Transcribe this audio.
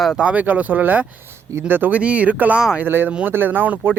தாவேக்காவில் சொல்லலை, இந்த தொகுதி இருக்கலாம், இதில் இது மூணுத்தில் எதனா ஒன்று போட்டி.